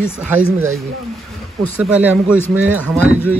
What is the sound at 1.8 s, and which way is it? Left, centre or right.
Speech, centre.